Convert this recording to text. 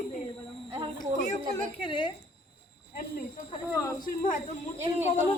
কি উপলক্ষে রে? এমনি তো খালি মুসলিম হয় তো। এমনি।